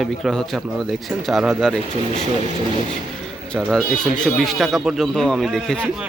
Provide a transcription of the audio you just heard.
বিক্রয় হচ্ছে আপনারা দেখছেন 4000, 4100, 41, 4120 টাকা পর্যন্ত আমি দেখেছি।